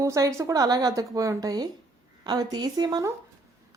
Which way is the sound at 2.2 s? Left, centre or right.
Right.